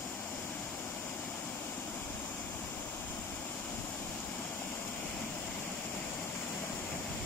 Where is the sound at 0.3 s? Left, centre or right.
Left.